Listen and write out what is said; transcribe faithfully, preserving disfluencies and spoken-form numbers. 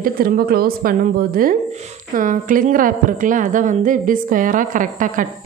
திரும்ப க்ளோஸ் பண்ணும்போது கிளிங் ரேப் இருக்குல்ல, அதை வந்து இப்படி ஸ்கொயராக கரெக்டாக கட்.